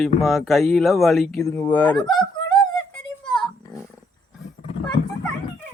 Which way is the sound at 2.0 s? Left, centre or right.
Centre.